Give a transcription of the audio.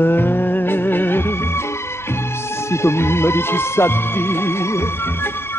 Si tu mi dici addio.